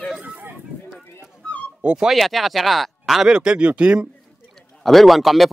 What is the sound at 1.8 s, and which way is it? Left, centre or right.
Speech, centre.